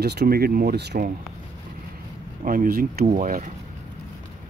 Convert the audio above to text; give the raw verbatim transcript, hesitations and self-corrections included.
Just to make it more strong, I'm using two wire.